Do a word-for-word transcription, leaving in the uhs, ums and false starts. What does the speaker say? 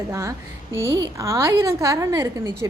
தான். நீ ஆயிரம் காரணம் இருக்குது நீ.